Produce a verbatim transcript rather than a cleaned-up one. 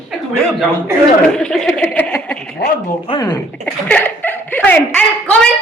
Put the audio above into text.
And comment.